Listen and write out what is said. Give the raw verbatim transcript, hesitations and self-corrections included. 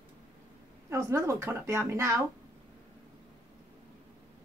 Oh, there's another one coming up behind me now.